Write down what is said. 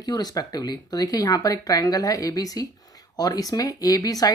Q respectively. तो देखिए यहाँ पर एक ट्रायंगल है ABC और इसमें AB side